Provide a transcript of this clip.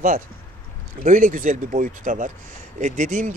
Var. Böyle güzel bir boyutu da var. Dediğim